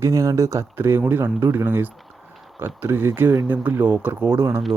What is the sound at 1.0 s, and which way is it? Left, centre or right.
Speech, right.